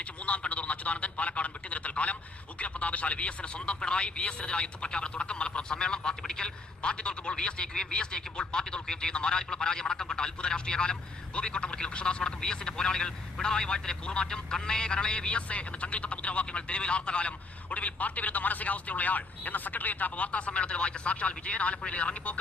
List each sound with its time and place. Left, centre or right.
0.0 s a man's voice: left